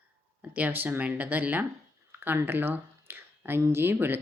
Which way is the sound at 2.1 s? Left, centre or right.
Right.